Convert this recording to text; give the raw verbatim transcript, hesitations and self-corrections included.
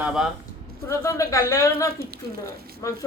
আবার। কোনো ধরনের গাইলেও না, কিচ্ছু না, মাংস।